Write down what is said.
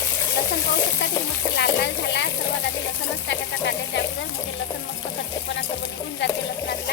लसण पाहू शकता किती मस्त लाल लाल झाला. सर्वात आधी लसणच टाकायचा कांद्याच्या अगोदर, म्हणजे लसण मस्त कच्चेपणा सर्व निघून जाते लसणातला.